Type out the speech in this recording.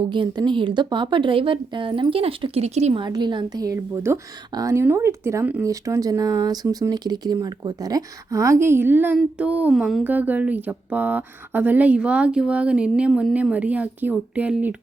ಹೋಗಿ ಅಂತಲೇ ಹೇಳ್ದು. ಪಾಪ ಡ್ರೈವರ್ ನಮಗೇನು ಅಷ್ಟು ಕಿರಿಕಿರಿ ಮಾಡಲಿಲ್ಲ ಅಂತ ಹೇಳ್ಬೋದು. ನೀವು ನೋಡಿರ್ತೀರ, ಎಷ್ಟೊಂದು ಜನ ಸುಮ್ಮ ಸುಮ್ಮನೆ ಕಿರಿಕಿರಿ ಮಾಡ್ಕೋತಾರೆ. ಹಾಗೆ ಇಲ್ಲಂತೂ ಮಂಗಗಳು ಯಪ್ಪ, ಅವೆಲ್ಲ ಇವಾಗ ಇವಾಗ ನಿನ್ನೆ ಮೊನ್ನೆ ಮರಿ ಹಾಕಿ ಹೊಟ್ಟೆಯಲ್ಲಿ.